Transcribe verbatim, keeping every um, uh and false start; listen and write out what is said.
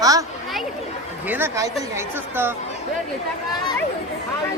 हा, घे ना, काहीतरी घ्यायचंच तर.